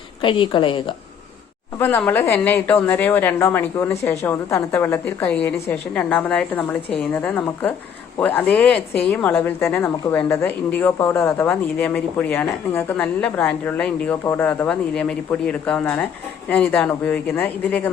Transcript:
കഴുകിക്കളയുക. അപ്പോൾ നമ്മൾ ഹെന്നയിട്ട് 1.5-2 മണിക്കൂറിന് ശേഷം ഒന്ന് തണുത്ത വെള്ളത്തിൽ കഴുകിയതിന് ശേഷം രണ്ടാമതായിട്ട് നമ്മൾ ചെയ്യുന്നത് നമുക്ക് അതേ സെയിം അളവിൽ തന്നെ നമുക്ക് വേണ്ടത് ഇൻഡിഗോ പൗഡർ അഥവാ നീലയമരിപ്പൊടിയാണ്. നിങ്ങൾക്ക് നല്ല ബ്രാൻഡിലുള്ള ഇൻഡിഗോ പൗഡർ അഥവാ നീലയമരിപ്പൊടി എടുക്കാവുന്നതാണ്. ഞാൻ ഇതാണ് ഉപയോഗിക്കുന്നത്. ഇതിലേക്ക്